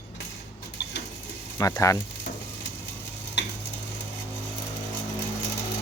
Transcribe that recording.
มาตรฐาน